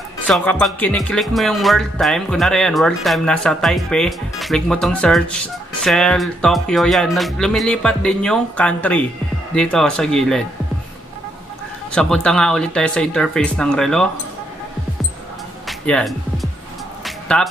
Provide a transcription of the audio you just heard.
So kapag kiniklik mo yung world time, kunwari yan, world time nasa Taipei, click mo tong search, Seoul, Tokyo, yan, lumilipat din yung country dito sa gilid. So punta nga ulit tayo sa interface ng relo. Yan.